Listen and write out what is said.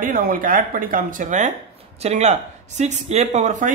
நான் உங்களுக்கு ஆட் பண்ணி காமிச்சிடுறேன். சரிங்களா? 6a power 5.